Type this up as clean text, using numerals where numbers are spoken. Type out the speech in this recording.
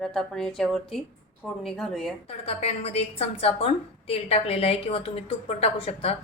आता आपण याच्यावरती फोडणी घालूया. तडका पॅनमध्ये एक चमचा आपण तेल टाकलेला आहे किंवा तुम्ही तूप पण टाकू शकता.